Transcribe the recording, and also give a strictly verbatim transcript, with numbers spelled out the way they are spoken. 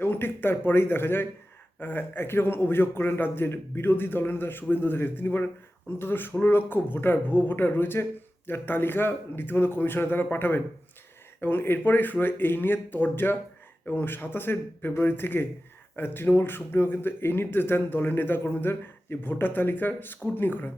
এবং ঠিক তারপরেই দেখা যায় একই রকম অভিযোগ করেন রাজ্যের বিরোধী দলনেতা শুভেন্দু অধিকারী। তিনি বলেন, অন্তত ষোলো লক্ষ ভোটার, ভুয়ো ভোটার রয়েছে, যার তালিকা রীতিমতো কমিশনে তারা পাঠাবেন। এবং এরপরেই শুরু হয় এই নিয়ে তরজা। এবং সাতাশে ফেব্রুয়ারি থেকে তৃণমূল সুপ্রিমো কিন্তু এই নির্দেশ দেন দলের নেতাকর্মীদের যে ভোটার তালিকার স্ক্রুটনি করা।